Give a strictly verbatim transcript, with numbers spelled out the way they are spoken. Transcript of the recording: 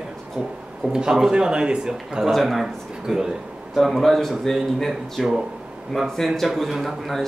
こ小袋箱ではないですよ。箱じゃないんですけど、袋で。ただもう来場者全員にね、一応、まあ、先着順なくない。